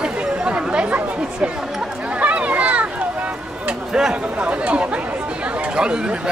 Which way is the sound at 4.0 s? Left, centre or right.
Centre.